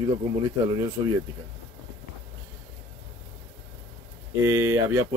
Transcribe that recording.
Comunista de la Unión Soviética, había